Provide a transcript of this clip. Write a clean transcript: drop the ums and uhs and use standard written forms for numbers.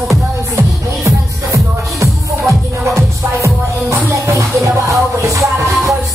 Clumsy, made friends with the floor. 2 for 1, you know a bitch by four, and 2 left feet, you know I always drop. First.